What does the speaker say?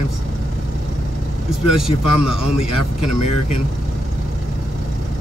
Especially if I'm the only African American.